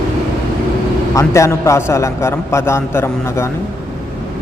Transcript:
అంత్యానుప్రాస అలంకారం పదాంతరమున కానీ.